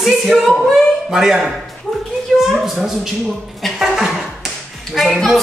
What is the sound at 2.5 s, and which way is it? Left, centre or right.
Speech, centre.